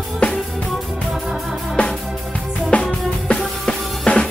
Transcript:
(no speech)